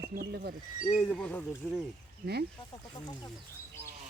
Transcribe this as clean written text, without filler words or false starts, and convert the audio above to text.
মরলে পরে। এই যে পচা ধরছে রে। হ্যাঁ।